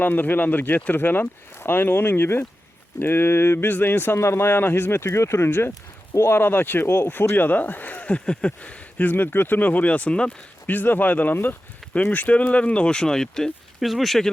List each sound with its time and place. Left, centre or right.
0.0 s speech: left
4.2 s speech: left; by 8.7 s centre
9.0 s speech: left; by 10.3 s centre
10.7 s speech: left; by 14.3 s centre